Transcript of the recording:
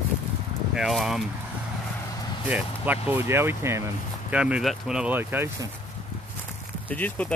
Our, yeah, blackboard Yowie cam and go move that to another location. Did you just put